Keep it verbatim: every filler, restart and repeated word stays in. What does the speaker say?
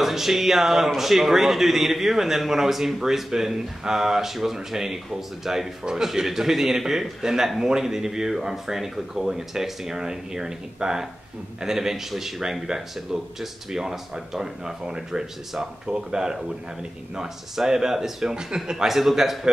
And she um, she agreed to do the interview, and then when I was in Brisbane, uh, she wasn't returning any calls the day before I was due to do the interview. Then that morning of the interview, I'm frantically calling and texting her, and I didn't hear anything back. Mm-hmm. And then eventually she rang me back and said, look, just to be honest, I don't know if I want to dredge this up and talk about it. I wouldn't have anything nice to say about this film. I said, look, that's perfect.